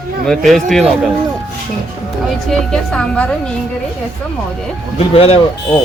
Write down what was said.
Taste ചെയ്ത് നോക്കാം. ഒഴിച്ച് കഴിക്കാൻ സാമ്പാർ, മീൻകറി, രസം, മോര്. ഇതിൽ വേറെ. ഓ.